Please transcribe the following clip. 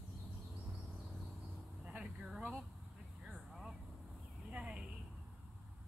That a girl? Good girl. Yay.